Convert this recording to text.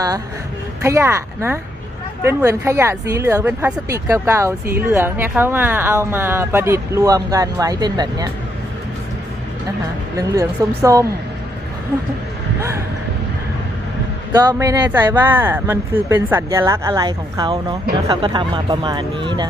ขยะนะ เป็นเหมือนขยะสีเหลืองเป็นพลาสติกเก่าๆสีเหลืองเนี่ยเขามาเอามาประดิษฐ์รวมกันไว้เป็นแบบเนี้ย นะคะเหลืองๆส้มๆ ก็ไม่แน่ใจว่ามันคือเป็นสัญลักษณ์อะไรของเขาเนาะแล้วเขาก็ทำมาประมาณนี้นะ